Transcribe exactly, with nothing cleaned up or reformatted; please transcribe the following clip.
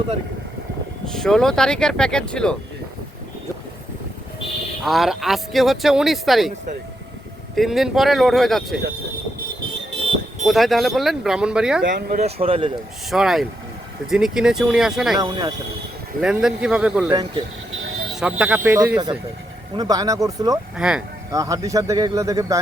ষোলো তারিখের প্যাকেজ ছিল, আর আজকে হচ্ছে উনিশ তারিখ, তিন দিন পরে লোড হয়ে যাচ্ছে। কোথায় তাহলে বললেন? ব্রাহ্মণবাড়িয়া, ব্রাহ্মণবাড়িয়া সরাইলে যাবে। সরাইল। যিনি কিনেছে উনি আসে নাই? না, উনি আসেন। লেনদেন কিভাবে করলেন? ব্যাংকে। সব টাকা পেয়ে গেছে? উনি বায়না করছিল। হ্যাঁ, হাড্ডি সার দেখে এগুলো দেখে।